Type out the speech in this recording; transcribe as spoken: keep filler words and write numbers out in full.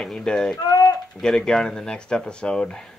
Need to get a gun in the next episode.